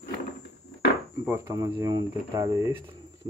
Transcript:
Botamos um detalhe extra.